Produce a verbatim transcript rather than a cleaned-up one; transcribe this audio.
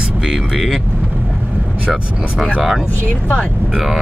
B M W. Schatz, muss man sagen. ja, Auf jeden Fall. So.